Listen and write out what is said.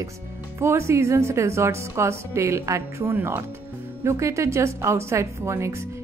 Four Seasons Resort Scottsdale at True North. Located just outside Phoenix,